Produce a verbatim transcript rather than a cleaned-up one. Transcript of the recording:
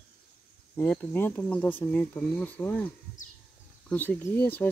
É, pimenta pra mandar semente pra moça lá. Consegui, só.